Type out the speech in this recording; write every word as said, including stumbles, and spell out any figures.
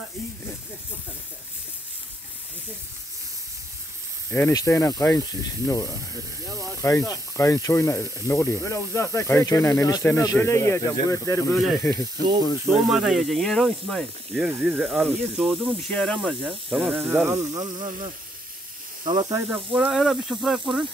Enişteyle kayın ne kayın kayınçoyla ne oluyor? Böyle uzakta Kayınçoyla eniştenin şey. Böyle yiyeceğim bu etleri böyle. Soğ soğumadan yiyeceksin. Yer o İsmail. Yeriz yeriz alın siz. Yer soğudu mu bir şey yaramaz ya. Tamam siz alın. Alın alın alın. Salatayı da koy, öyle bir sofrayı kurun.